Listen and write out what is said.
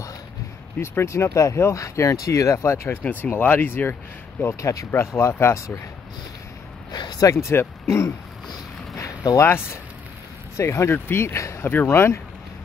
You sprinting up that hill, I guarantee you that flat track is going to seem a lot easier. You'll catch your breath a lot faster. Second tip, the last, say, 100 feet of your run,